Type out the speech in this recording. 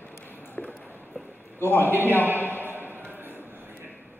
Câu hỏi tiếp theo.